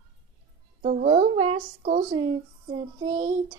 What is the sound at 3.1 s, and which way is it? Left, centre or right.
Speech, right.